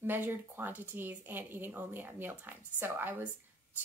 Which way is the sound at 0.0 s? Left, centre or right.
Right.